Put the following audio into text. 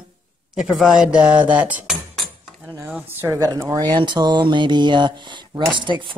They provide that, I don't know, sort of got an oriental, maybe rustic